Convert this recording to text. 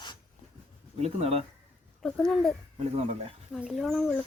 വിളിക്കുന്നാടാ? വെളുക്കുന്നുണ്ട്. വിളിക്കുന്നുണ്ടല്ലേ? നല്ലോണം.